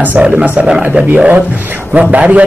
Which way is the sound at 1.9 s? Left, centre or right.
Right.